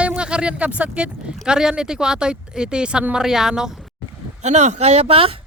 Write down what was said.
Yung mga karyan kabsat kit, karyan iti ko ato iti San Mariano. Ano, kaya pa?